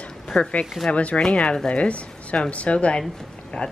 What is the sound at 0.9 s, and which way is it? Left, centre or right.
A woman's voice, left.